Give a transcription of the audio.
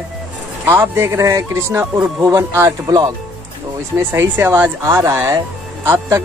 आप देख रहे हैं कृष्णा उर्फ भुवन आर्ट ब्लॉग। तो इसमें सही से आवाज़ आ रहा है आप तक।